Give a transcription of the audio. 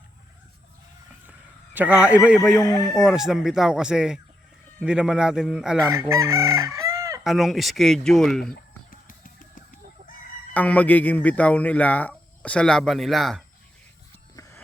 Tsaka iba-iba yung oras ng bitaw kasi hindi naman natin alam kung anong schedule ang magiging bitaw nila sa laban nila.